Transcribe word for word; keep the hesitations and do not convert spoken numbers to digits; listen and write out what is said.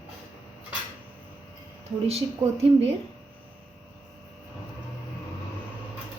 थोडीशी कोथिंबीर.